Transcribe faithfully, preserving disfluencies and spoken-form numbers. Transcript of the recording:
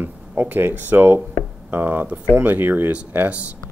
Okay, so uh, the formula here is S.